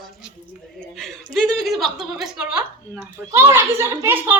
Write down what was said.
দিদি, তুমি কিছু বক্তব্য পেশ করবা? না। করো না, কিছু একটা পেশ করো।